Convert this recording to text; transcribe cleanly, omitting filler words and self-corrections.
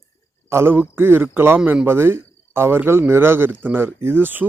அளவுக்கு இருக்கலாம் என்பதை அவர்கள் நிராகரித்தனர். இது.